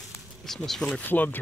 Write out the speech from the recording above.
This must really flood through.